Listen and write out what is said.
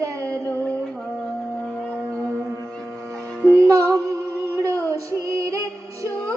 যেন হয়। নম্র শিরে।